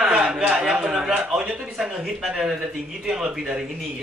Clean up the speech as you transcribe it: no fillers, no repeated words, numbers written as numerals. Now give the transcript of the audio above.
Enggak, yang benar-benar Onyo tuh bisa ngehit nada-nada tinggi itu yang lebih dari ini.